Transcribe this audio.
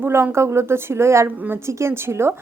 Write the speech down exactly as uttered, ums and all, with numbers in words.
লঙ্কাগুলো তো ছিলই, আর চিকেন ছিল।